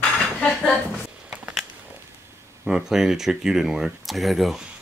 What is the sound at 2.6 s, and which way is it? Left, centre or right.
Speech, centre.